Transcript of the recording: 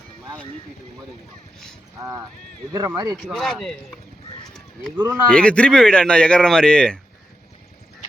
மேலே நீட்டிட்டு இருக்க மாதிரி இருக்கும். எகுற மாதிரி வச்சுக்கோங்க. எகுருனா. எங்க திருப்பி வைடா, என்ன எகற மாதிரி.